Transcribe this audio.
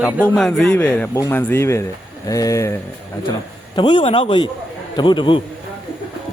ဒါပုံမှန်ဈေးပဲတဲ့ပုံမှန်ဈေးပဲတဲ့။အဲဒါကျွန်တော်တဘူးယူမယ်နော်ကိုကြီးတဘူးတဘူး။